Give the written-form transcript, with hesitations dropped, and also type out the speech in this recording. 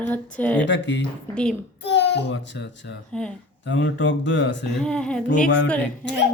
হচ্ছে এটা কি? ডিম। ও আচ্ছা আচ্ছা। হ্যাঁ। তার মানে টক দই আছে। হ্যাঁ হ্যাঁ, মিক্স করে। হ্যাঁ।